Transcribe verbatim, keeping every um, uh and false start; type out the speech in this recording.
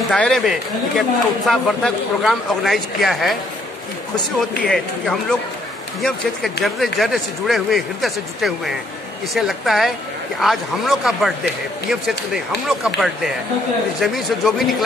दायरे में एक उत्साहवर्धक प्रोग्राम ऑर्गेनाइज किया है। खुशी होती है क्योंकि हम लोग पीएमसीएच के जर्रे जर्रे से जुड़े हुए, हृदय से जुटे हुए हैं। इसे लगता है कि आज हम लोग का बर्थडे है, पीएमसीएच का नहीं, हम लोग का बर्थडे है। इस जमीन से जो भी निकला।